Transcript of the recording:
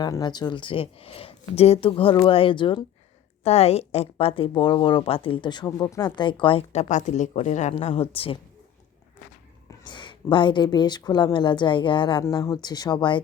রান্না চলছে। যেহেতু ঘরোয়া আয়োজন, তাই এক পাতিল, বড় বড় পাতিল তো সম্ভব না, তাই কয়েকটা পাতিলে করে রান্না হচ্ছে। বাইরে বেশ খোলামেলা জায়গা, রান্না হচ্ছে সবাই।